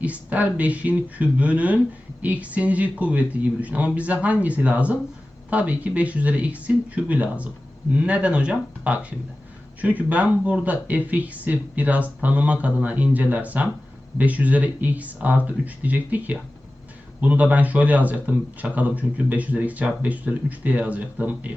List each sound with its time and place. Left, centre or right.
0.0 s speech: centre